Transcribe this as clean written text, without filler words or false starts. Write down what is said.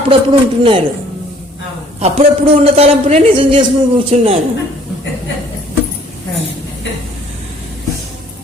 అప్పుడప్పుడు ఉంటున్నారు. అప్పుడప్పుడు ఉన్న తలంపునే నిజం చేసుకుని కూర్చున్నారు.